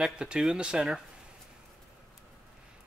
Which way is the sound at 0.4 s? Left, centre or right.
Centre.